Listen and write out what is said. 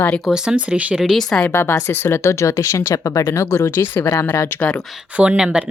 వారి కోసం శ్రీ షిరిడి సాయిబాబా ఆశీస్సులతో జ్యోతిష్యం చెప్పబడును. గురూజీ శివరామరాజు గారు. Phone number.